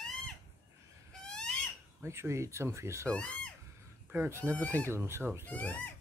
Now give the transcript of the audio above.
Make sure you eat some for yourself. Parents never think of themselves, do they?